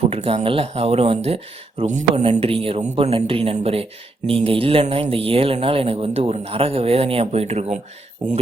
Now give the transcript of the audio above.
போட்டிருக்காங்கல்ல, அவரும் வந்து ரொம்ப நன்றிங்க, ரொம்ப நன்றி நண்பரே. நீங்கள் இல்லைன்னா இந்த 7 நாள் எனக்கு வந்து ஒரு நரக வேதனையாக போயிட்டுருக்கும்.